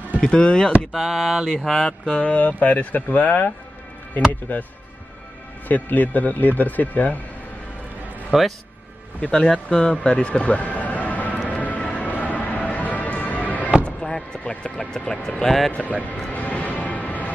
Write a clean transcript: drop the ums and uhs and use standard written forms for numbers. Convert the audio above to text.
Gitu, yuk kita lihat ke baris kedua. Ini juga seat leather seat ya. Wes, kita lihat ke baris kedua. Ceklek, ceklek, ceklek, ceklek, ceklek, ceklek.